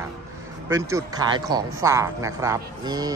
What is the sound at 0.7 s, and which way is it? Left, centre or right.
Speech, centre.